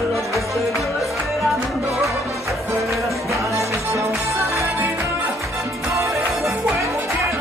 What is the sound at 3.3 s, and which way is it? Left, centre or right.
Music, right.